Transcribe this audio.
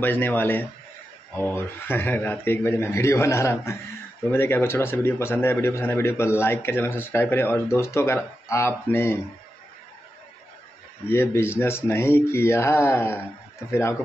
बजने वाले हैं और रात के 1 बजे मैं वीडियो बना रहा हूँ। तो मुझे क्या आपको छोटा सा वीडियो पसंद है, वीडियो को लाइक करें, चैनल सब्सक्राइब करें। और दोस्तों अगर आपने ये बिजनेस नहीं किया तो फिर आपको।